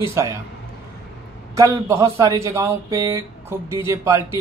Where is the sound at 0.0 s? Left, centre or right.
Centre.